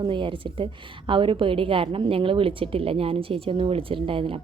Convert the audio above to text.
എന്ന് വിചാരിച്ചിട്ട് ആ ഒരു പേടി കാരണം ഞങ്ങൾ വിളിച്ചിട്ടില്ല. ഞാനും ചേച്ചിയൊന്നും വിളിച്ചിട്ടുണ്ടായിരുന്നില്ല.